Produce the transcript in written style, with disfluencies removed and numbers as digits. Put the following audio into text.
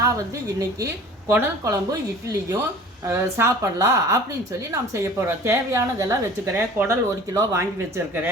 நான் வந்து இன்றைக்கி குடல் குழம்பு இட்லியும் சாப்பிடலாம் அப்படின்னு சொல்லி நாம் செய்ய போகிறோம். தேவையானதெல்லாம் வச்சுக்கிறேன். குடல் 1 கிலோ வாங்கி வச்சுருக்கிறேன்.